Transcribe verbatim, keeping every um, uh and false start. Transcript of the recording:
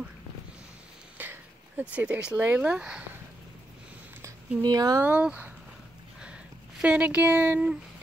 Let's see, there's Layla, Niall, Finnegan,